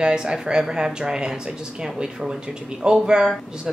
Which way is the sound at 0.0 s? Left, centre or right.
Centre.